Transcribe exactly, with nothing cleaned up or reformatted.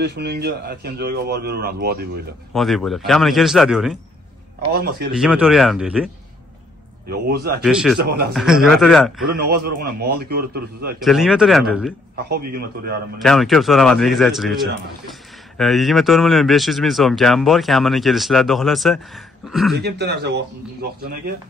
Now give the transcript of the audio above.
Besh millionga aytgan joyga olib borib beraveramiz vodiy bo'ylab. Vodiy bo'ylab. Kamini kelishiladi, yuring. Ozmas kelishiladi. Yigirma to'rt yarim deylik. Yo'q, o'zi aka. Besh yuz. Ikkita bolasi. Yigirma to'rt yarim. Biri novvoz, biri xona. Molni ko'rib turibsiz aka. Keling, yigirma to'rt yarim deylik. Ha, xo'p, yigirma to'rt yarim million. Kamini ko'p so'ramadim egizakchilik uchun. Yigirma to'rt million besh yuz ming so'm kam bor, kamini kelishiladi xohlasa. Lekin bitta narsa, Zohidjon aka.